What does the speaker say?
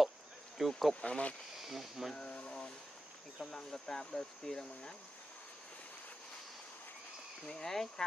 Cukup amat មិញ ល្អនេះកំឡុងកតាបដើស្គីឡើងមួយថ្ងៃនេះឯងថា។